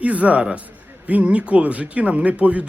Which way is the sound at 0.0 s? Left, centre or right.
Right.